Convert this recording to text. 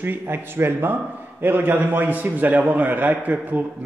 Suis actuellement. Et regardez-moi ici, vous allez avoir un rack pour